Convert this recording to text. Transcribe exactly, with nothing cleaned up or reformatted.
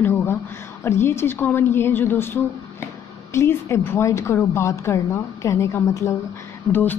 होगा। और ये चीज़ कॉमन ये है जो दोस्तों, प्लीज़ अवॉइड करो बात करना। कहने का मतलब दोस्त।